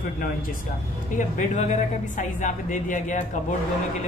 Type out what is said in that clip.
Feet 9 inches का, ठीक है। बेड वगैरह का भी साइज़ यहाँ पे दे दिया गया है, कबोर्ड दोनों के लिए।